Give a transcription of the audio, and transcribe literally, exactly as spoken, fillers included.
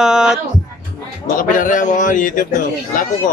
Baka pinaraya mo ang YouTube to. Lako ko.